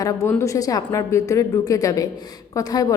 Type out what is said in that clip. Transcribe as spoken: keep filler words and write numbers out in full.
তারা বন্ধু সেজে আপনার ভিতরে ঢুকে যাবে। কথায় বলে।